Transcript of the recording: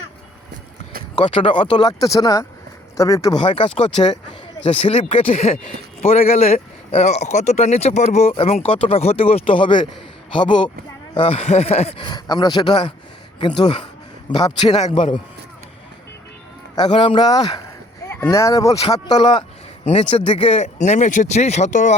কষ্টটা অত লাগতেছে না, তবে একটু ভয় কাজ করছে যে স্লিপ কেটে পড়ে গেলে কতটা নিচে পড়বো এবং কতটা ক্ষতিগ্রস্ত হব, আমরা সেটা কিন্তু ভাবছি না একবারও। এখন আমরা নিয়ারেবল 7তলা নিচের দিকে নেমে এসেছি। 17।